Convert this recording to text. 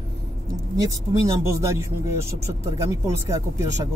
Nie wspominam, bo zdaliśmy go jeszcze przed targami. Polska jako pierwsza go